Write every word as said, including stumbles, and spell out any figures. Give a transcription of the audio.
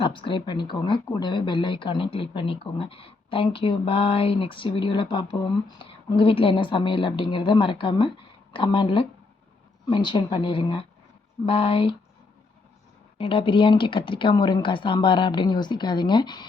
Subscribe பண்ணிக்கோங்க. கூடவே bell ஐக்கானையும் கிளிக் பண்ணிக்கோங்க. Thank you, bye. Next வீடியோவில் பார்ப்போம். உங்கள் வீட்டில் என்ன சமையல் அப்படிங்கிறத மறக்காமல் கமெண்டில் மென்ஷன் பண்ணிடுங்க. பாய். என்னடா பிரியாணிக்கு கத்திரிக்காய் முருங்கைக்காய் சாம்பாரா அப்படின்னு யோசிக்காதீங்க.